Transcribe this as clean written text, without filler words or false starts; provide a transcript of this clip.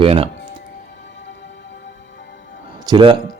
ചില